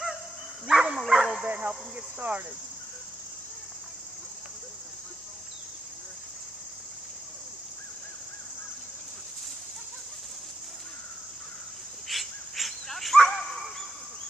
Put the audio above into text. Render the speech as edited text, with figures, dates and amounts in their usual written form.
Lead them a little bit, help them get started.